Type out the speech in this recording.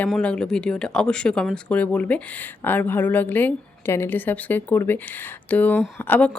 কেমন লাগলো ভিডিওটা অবশ্যই কমেন্টস করে বলবে, আর ভালো লাগলে চ্যানেলটি সাবস্ক্রাইব করবে। তো আবার।